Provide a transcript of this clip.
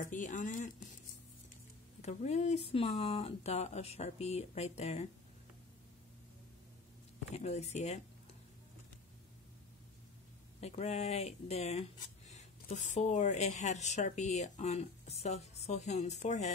Sharpie on it. Like a really small dot of Sharpie right there. Can't really see it. Like right there. Before it had Sharpie on Seohyun's forehead.